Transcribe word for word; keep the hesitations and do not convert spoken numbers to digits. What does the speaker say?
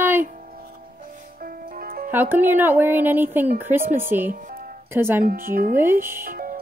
Hi. How come you're not wearing anything Christmassy? 'Cause I'm Jewish?